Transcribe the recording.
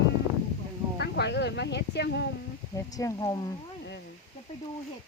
ทั้งข่อยเอิญมาเฮ็ดเชียงโฮม เห็ดเชียงโฮม จะไปดูเห็ด